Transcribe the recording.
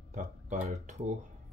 닭발투.